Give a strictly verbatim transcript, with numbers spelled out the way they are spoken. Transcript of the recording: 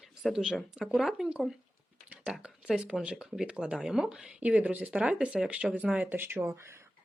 Все дуже акуратненько. Так, цей спонжик відкладаємо. І ви, друзі, старайтеся, якщо ви знаєте, що